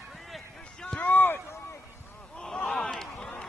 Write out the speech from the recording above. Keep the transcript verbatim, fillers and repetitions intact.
Shoot!